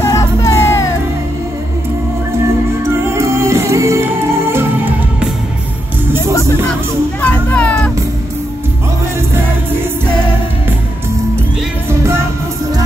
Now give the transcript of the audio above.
La paix.